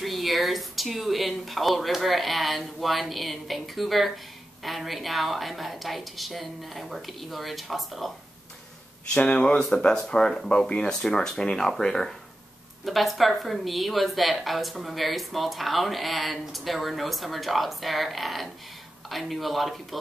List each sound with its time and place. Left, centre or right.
0.0 s speech: centre
9.0 s speech: centre